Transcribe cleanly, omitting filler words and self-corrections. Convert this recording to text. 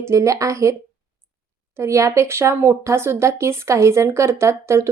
घेतलेल्या आहेत. तर यापेक्षा मोठासुद्धा किस काहीजण करतात, तर.